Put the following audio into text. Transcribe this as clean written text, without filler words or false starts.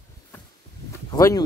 Воню.